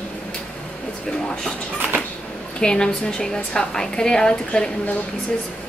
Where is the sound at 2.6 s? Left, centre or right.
Left.